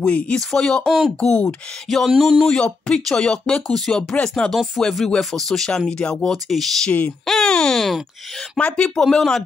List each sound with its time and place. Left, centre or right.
0.0 s speech: left
0.4 s speech: centre
1.9 s a sound: centre
2.9 s speech: centre
6.3 s a sound: centre
7.1 s speech: centre